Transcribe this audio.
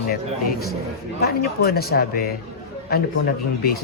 Netflix. Paano niyo po nasabi? Ano po naging basis?